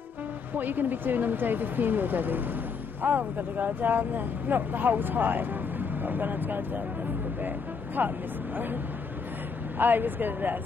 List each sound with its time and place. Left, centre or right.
0.6 s speech: right
9.8 s speech: right